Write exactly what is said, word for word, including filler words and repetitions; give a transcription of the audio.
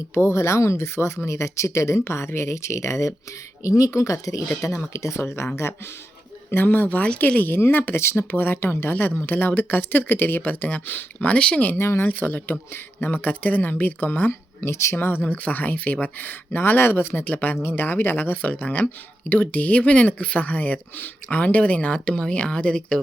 போகலாம், உன் விசுவாசம் உன்னை ரட்சித்ததுன்னு பார்வையடைய செய்தார். இன்றைக்கும் கர்த்தர் இதைத்தான் நம்மக்கிட்ட சொல்கிறாங்க. நம்ம வாழ்க்கையில் என்ன பிரச்சனை போராட்டம் வந்தாலும் அது முதலாவது கர்த்தருக்கு தெரியப்படுத்துங்க. மனுஷங்க என்ன வேணாலும் சொல்லட்டும், நம்ம கர்த்தரை நம்பியிருக்கோமா, நிச்சயமாக அவர் நம்மளுக்கு சகாயம் செய்வார். நாலாவது வசனத்தில் பாருங்க, தாவீது அழகாக சொல்கிறாங்க, இதோ தேவன் எனக்கு சகாயர், ஆண்டவரை என் ஆத்துமாவை ஆதரிக்கிற.